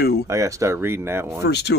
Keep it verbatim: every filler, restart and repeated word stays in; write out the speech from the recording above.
I gotta start reading that one. First two.